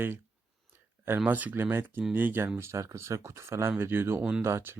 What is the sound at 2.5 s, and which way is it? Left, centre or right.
Speech, right.